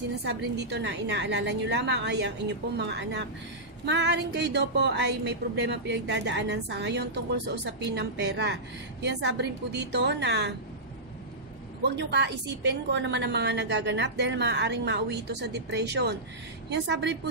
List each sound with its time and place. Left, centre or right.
0.2 s a woman's voice: right
11.8 s a woman's voice: right